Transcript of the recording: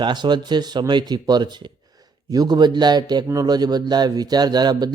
શાશ્વત છે, સમયથી પર છે. યુગ બદલાય, ટેકનોલોજી બદલાય, વિચારધારા બદલાય.